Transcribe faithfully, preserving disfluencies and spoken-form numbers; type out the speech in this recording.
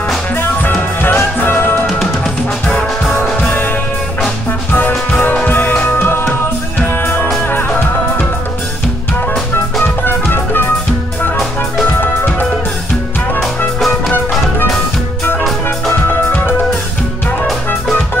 Down to your toes. The rain, the rain falls now.